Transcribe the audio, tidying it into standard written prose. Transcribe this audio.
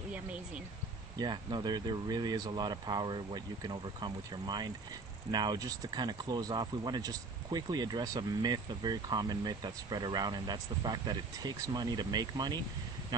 Amazing. Yeah, no, there really is a lot of power what you can overcome with your mind. Now, just to kind of close off, we want to just quickly address a myth, a very common myth that's spread around, and that's the fact that it takes money to make money. Now,